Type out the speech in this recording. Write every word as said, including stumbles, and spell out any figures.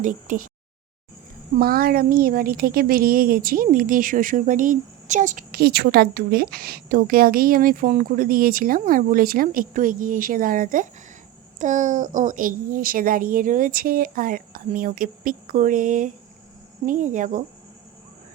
দেখতে। মা আর আমি এ বাড়ি থেকে বেরিয়ে গেছি, দিদির শ্বশুরবাড়ি জাস্ট কিছুটা দূরে। তো ওকে আগেই আমি ফোন করে দিয়েছিলাম আর বলেছিলাম একটু এগিয়ে এসে দাঁড়াতে। তো ও এগিয়ে এসে দাঁড়িয়ে রয়েছে আর আমি ওকে পিক করে নিয়ে যাব।